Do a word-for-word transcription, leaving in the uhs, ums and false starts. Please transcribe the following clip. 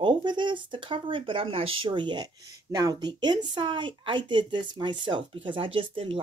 Over this to cover it, but I'm not sure yet. Now the inside, I did this myself because I just didn't like.